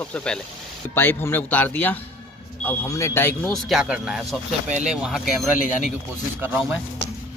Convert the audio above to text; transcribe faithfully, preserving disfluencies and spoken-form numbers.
सबसे पहले पाइप हमने उतार दिया। अब हमने डायग्नोस क्या करना है, सबसे पहले वहाँ कैमरा ले जाने की कोशिश कर रहा हूँ मैं।